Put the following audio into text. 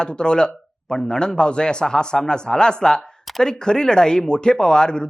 उतरवलं. पण नणंद भावजय असा हा सामना झाला असला तरी खरी लढाई मोठे पवार विरुद्ध.